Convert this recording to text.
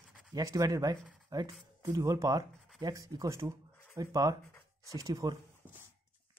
X divided by 8 to the whole power x equals to 8 power 64।